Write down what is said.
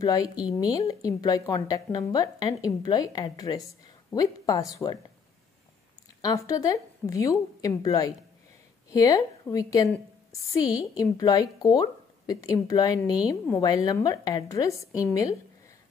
Employee email, employee contact number and employee address with password. After that, view employee. Here we can see employee code with employee name, mobile number, address, email.